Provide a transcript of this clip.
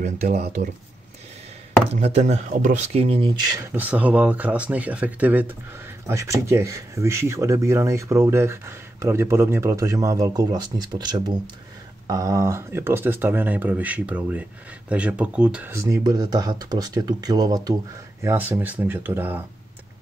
Ventilátor. Tenhle ten obrovský měnič dosahoval krásných efektivit až při těch vyšších odebíraných proudech, pravděpodobně proto, že má velkou vlastní spotřebu a je prostě stavěný pro vyšší proudy. Takže pokud z ní budete tahat prostě tu kilowattu, já si myslím, že to dá.